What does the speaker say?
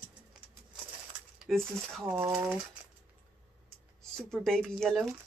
This is called Super Baby Yellow.